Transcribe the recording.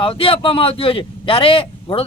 પાવતી આપવામાં આવતી હોય છે. ત્યારે વડોદરા.